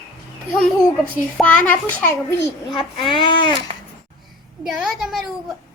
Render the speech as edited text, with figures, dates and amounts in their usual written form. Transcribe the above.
ชมพูกับสีฟ้านะผู้ชายกับผู้หญิงนะครับ เดี๋ยวเราจะมาดู